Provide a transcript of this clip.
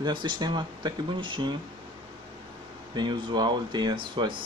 Ele é um sistema até que bonitinho, bem usual, ele tem as suas